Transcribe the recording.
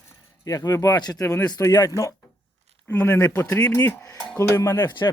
Як ви бачите, вони стоять, ну, вони не потрібні, коли в мене.